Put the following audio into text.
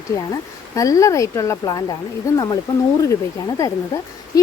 ആണ്. നല്ല റേറ്റുള്ള പ്ലാന്റ് ആണ്. ഇത് നമ്മളിപ്പോൾ 100 രൂപയ്ക്കാണ് തരുന്നത്. ഈ